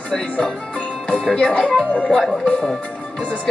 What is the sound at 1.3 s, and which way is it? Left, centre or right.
Speech, left.